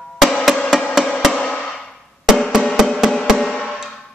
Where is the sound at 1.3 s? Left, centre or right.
Centre.